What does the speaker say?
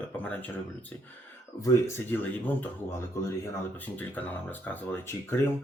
Помаранчевої революції. Ви сиділи їблом торгували, коли регіонали по всім телеканалам розказували, чий Крим.